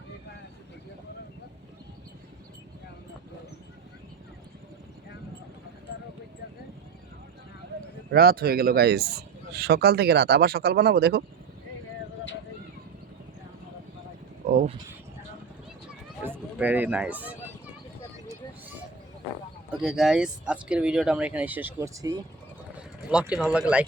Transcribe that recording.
রাত হয়ে গেল গাইস, সকাল থেকে রাত, আবার সকাল বানাবো দেখো। ও, very nice. Okay guys, আজকের ভিডিওটা আমরা এখানে শেষ করছি। ব্লগটি ভালো লাগে লাইক।